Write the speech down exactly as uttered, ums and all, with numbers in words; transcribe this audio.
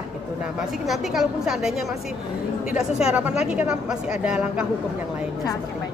Gitu. Nah, masih nanti kalaupun seandainya masih tidak sesuai harapan lagi, karena masih ada langkah hukum yang lainnya. Seperti itu.